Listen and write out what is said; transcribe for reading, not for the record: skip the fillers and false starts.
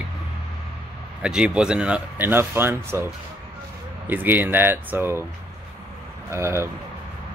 A Jeep wasn't enough fun, so he's getting that. So.